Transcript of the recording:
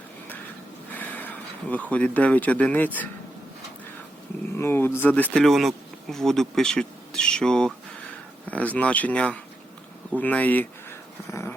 Виходить 9 одиниць. Ну, за дистильовану воду пишуть, що значення у неї.